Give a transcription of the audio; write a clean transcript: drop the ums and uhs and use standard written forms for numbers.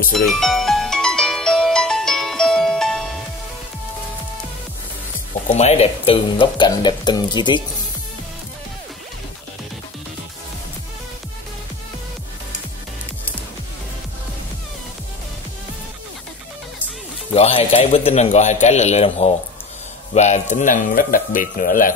Series. Một con máy đẹp từng góc cạnh, đẹp từng chi tiết. Gõ hai cái với tính năng gõ hai cái là lên đồng hồ. Và tính năng rất đặc biệt nữa là.